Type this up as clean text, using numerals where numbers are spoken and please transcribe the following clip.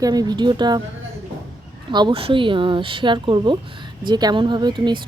আমি ভিডিওটা অবশ্যই শেয়ার করব যে কেমনভাবে তুমি।